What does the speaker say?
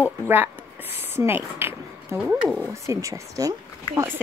Wrap snake. Ooh, it's interesting. What's